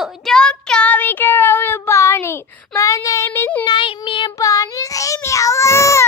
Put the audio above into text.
Don't call me Corona Bonnie. My name is Nightmare Bonnie. Leave me alone.